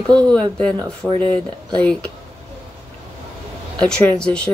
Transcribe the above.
People who have been afforded, like, a transition.